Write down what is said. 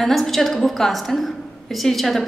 У нас спочатку був кастинг, і всі дівчата.